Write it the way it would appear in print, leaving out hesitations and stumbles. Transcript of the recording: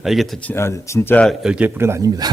이게 진짜 10개의 뿔은 아닙니다.